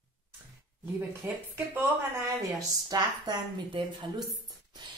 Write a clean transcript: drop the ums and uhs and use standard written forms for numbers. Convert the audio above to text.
Liebe Krebsgeborene, wir starten mit dem Verlust.